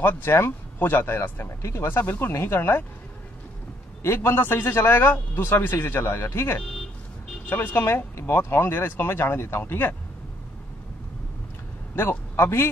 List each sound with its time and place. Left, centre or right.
0.0 s speech: left
4.0 s a man's voice: left
11.9 s speech: left